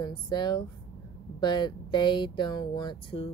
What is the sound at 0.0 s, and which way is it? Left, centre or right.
Speech, centre.